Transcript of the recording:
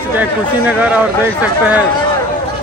कुशीनगर और देख सकते हैं।